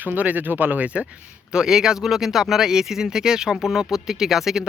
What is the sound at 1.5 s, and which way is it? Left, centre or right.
Speech, centre.